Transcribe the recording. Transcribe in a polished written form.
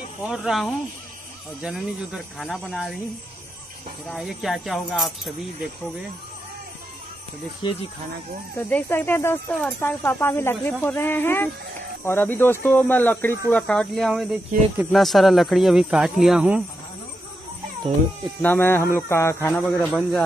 फोड़ रहा हूँ और जननी जो उधर खाना बना रही। फिर आगे क्या क्या होगा आप सभी देखोगे। तो देखिए जी खाना को। तो देख सकते हैं दोस्तों, वर्षा के पापा भी लकड़ी फोड़ रहे हैं। और अभी दोस्तों मैं लकड़ी पूरा काट लिया हूँ। देखिए कितना सारा लकड़ी अभी काट लिया हूँ। तो इतना में हम लोग का खाना वगैरह बन जा।